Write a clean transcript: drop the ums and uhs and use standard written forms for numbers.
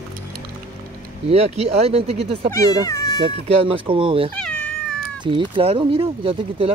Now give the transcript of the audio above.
Y ve aquí, ay, ven, te quito esta piedra. Y aquí quedas más cómodo, vea. Sí, claro, mira, ya te quité la